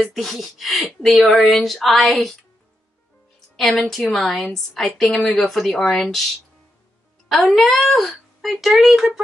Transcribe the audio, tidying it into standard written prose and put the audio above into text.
The orange. I am in two minds. I think I'm gonna go for the orange. Oh no! I dirtied the